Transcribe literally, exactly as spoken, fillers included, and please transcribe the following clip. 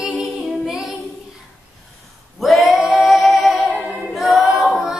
Me where no